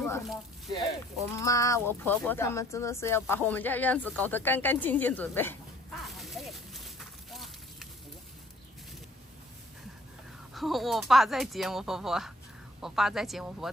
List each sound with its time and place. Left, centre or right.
0.0 s speech: centre
6.0 s a sound: centre
10.5 s speech: centre